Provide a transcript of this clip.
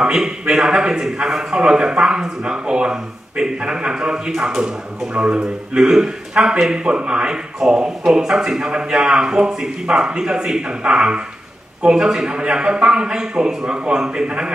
มิตเวลาถ้าเป็นสินค้านำเข้าเราจะตั้งศุลกากรเป็นพนักงานเจ้าหน้าที่ตามกฎหมายของกรมเราเลย หรือถ้าเป็นกฎหมายของกรมทรัพย์สินทางปัญญา พวกสิทธิบัตรลิขสิทธิ์ต่างๆ กรมทรัพย์สินทางปัญญาก็ตั้งให้กรมศุลกากรเป็นพนักงาน